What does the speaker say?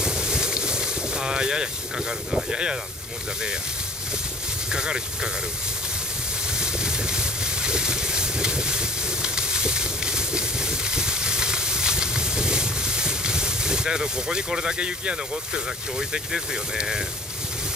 ああ、やや引っかかるな。ややなんてもんじゃねえや。引っかかる引っかかる。だけどここにこれだけ雪が残ってるのは驚異的ですよね。